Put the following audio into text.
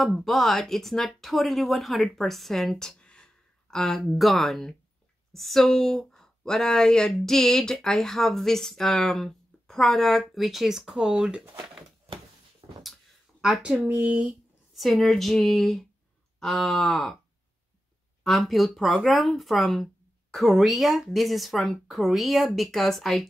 But it's not totally 100% gone. So what I did, I have this product which is called Atomy Synergie Ampule Program from Korea. This is from Korea because I